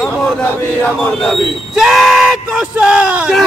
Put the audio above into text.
ଆମର ଦାବି, ଆମର ଦାବି। ଜୟ କୋଶଲ।